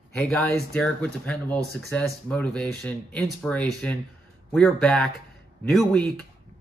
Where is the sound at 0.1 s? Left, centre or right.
Centre.